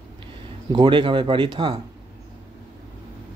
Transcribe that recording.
घोड़े का व्यापारी था।